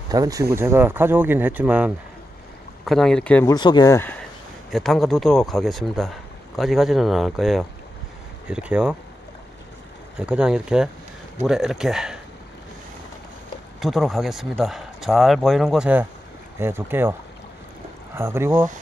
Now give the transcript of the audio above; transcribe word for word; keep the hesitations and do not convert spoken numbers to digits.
작은 친구 제가 가져오긴 했지만 그냥 이렇게 물속에 담가 두도록 하겠습니다. 가지가지는 않을 거예요. 이렇게요. 그냥 이렇게 물에 이렇게 두도록 하겠습니다. 잘 보이는 곳에 둘게요. 아, 그리고.